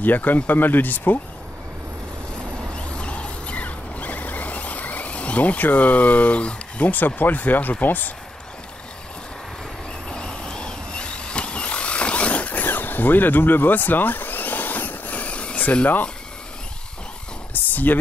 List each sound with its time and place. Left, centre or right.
0.0 s speech: left
2.7 s vehicle: left
7.8 s speech: left
10.0 s vehicle: centre
12.6 s vehicle: left
17.6 s a sound: left